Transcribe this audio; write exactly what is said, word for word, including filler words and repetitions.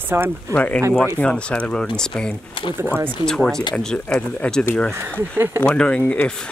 So I'm right, and walking on I'm grateful. the side of the road in Spain, with the cars coming by. towards the edge, edge, edge of the earth, wondering if.